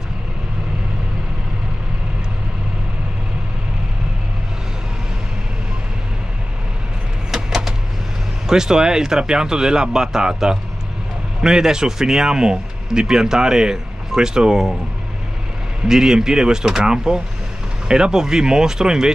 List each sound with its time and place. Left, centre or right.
7.3 s a sound: centre
8.5 s speech: centre
15.9 s speech: centre